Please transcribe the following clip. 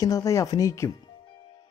അഭിനയിക്കും.